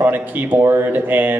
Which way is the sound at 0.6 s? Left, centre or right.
Right.